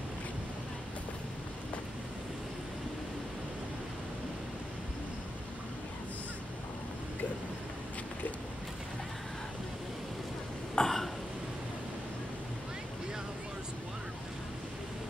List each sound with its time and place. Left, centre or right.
10.7 s throat clearing: centre